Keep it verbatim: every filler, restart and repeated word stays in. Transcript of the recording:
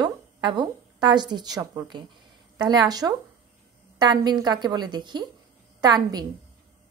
এবং তাসদিদ সম্পর্কে। তাহলে আসো তানবিন কাকে বলে দেখি। তানবিন।